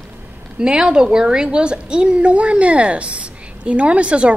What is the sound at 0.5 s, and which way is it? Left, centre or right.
A woman's voice, centre.